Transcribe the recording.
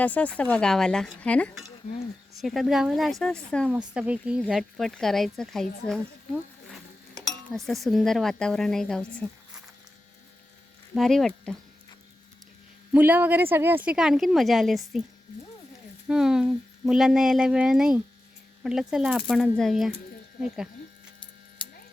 असं असतं बा गावाला, है ना? शेतात गावाला असं असतं, मस्तपैकी झटपट करायचं, खायचं, हं? असं सुंदर वातावरण आहे गावचं, भारी वाटतं. मुलं वगैरे सगळे असली का आणखीन मजा आली असती. मुलांना यायला वेळ नाही, म्हटलं चला आपणच जाऊया, नाही का?